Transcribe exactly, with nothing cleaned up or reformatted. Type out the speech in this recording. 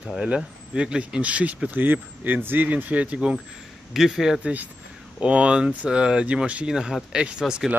Teile, wirklich in Schichtbetrieb, in Serienfertigung gefertigt und äh, die Maschine hat echt was geleistet.